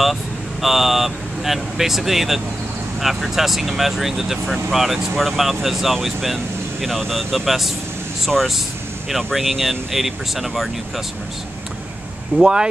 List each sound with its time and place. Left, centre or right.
0.0 s speech: centre
9.1 s speech: centre
12.4 s speech: centre